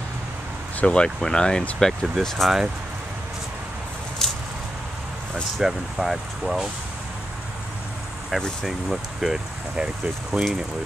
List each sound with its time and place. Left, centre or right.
0.7 s speech: centre
1.8 s speech: centre
4.2 s a sound: centre
5.3 s speech: centre
8.3 s speech: centre
10.3 s speech: right